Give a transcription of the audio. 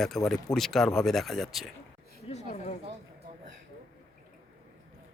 একেবারে পরিষ্কারভাবে দেখা যাচ্ছে।